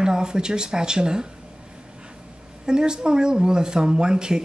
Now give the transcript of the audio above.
Off with your spatula. And there's no real rule of thumb. One cake.